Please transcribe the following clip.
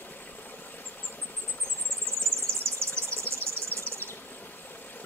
(no speech)